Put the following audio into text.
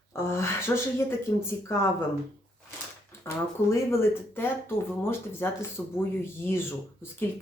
Що ж є таким цікавим? Коли ви летите, то ви можете взяти з собою їжу, оскільки